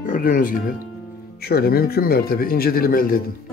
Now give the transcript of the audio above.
Gördüğünüz gibi şöyle mümkün mertebe ince dilim elde edin.